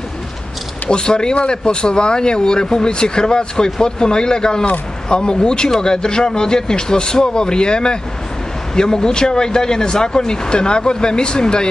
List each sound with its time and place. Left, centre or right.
0.8 s speech: left